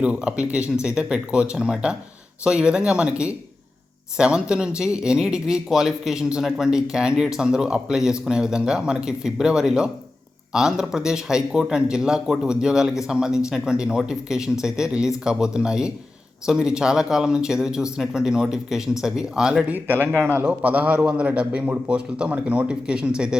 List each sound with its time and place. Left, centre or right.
0.0 s speech: centre
19.6 s speech: right
20.4 s a man's voice: right